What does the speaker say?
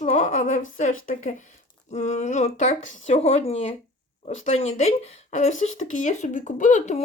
Але все ж таки, ну так, сьогодні останній день, але все ж таки я собі купила, тому.